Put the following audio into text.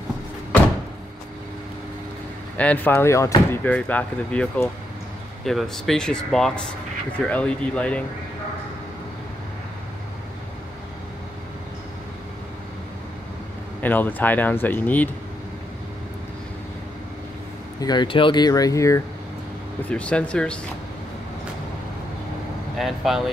And finally, onto the very back of the vehicle, you have a spacious box with your LED lighting. And all the tie downs that you need. You got your tailgate right here with your sensors. And finally,